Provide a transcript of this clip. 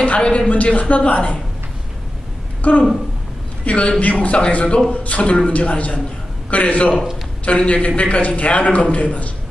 다뤄야 될 문제가 하나도 아니에요. 그럼 이건 미국상에서도 서둘 문제가 아니지 않냐. 그래서 저는 여기 몇 가지 대안을 검토해 봤어요.